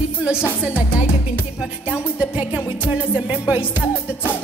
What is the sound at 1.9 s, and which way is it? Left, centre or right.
Music, right.